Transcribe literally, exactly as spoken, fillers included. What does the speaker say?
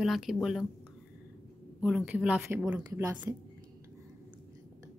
Bolong bolong kiblafe bolong kiblafe.